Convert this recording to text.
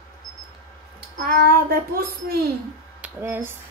Абе, пусни! Абе.